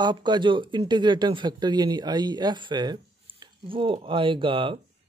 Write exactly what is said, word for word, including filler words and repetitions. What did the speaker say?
आपका जो integrating factor यानी I F है, वो आएगा।